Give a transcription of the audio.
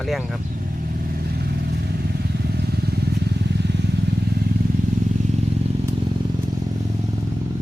แรงครับ